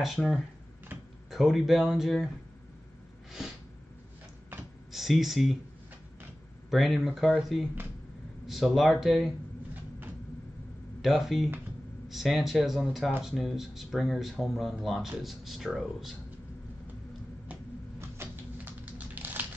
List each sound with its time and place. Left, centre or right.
0.0 s speech: centre
4.9 s speech: centre
6.7 s speech: centre
11.0 s speech: centre
18.1 s typing: right